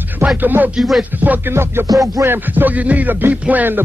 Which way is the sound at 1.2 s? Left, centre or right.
Right.